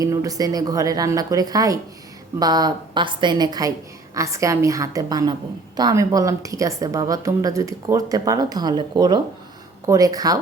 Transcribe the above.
Noodles এনে ঘরে রান্না করে খাই বা পাস্তা এনে খাই, আজকে আমি হাতে বানাবো। তো আমি বললাম ঠিক আছে বাবা, তোমরা যদি করতে পারো তাহলে করো, করে খাও।